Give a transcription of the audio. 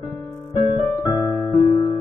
(no speech)